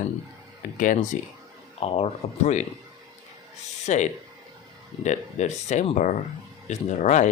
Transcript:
Agency, or BRIN, said that December is the.